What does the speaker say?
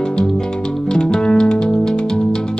(no speech)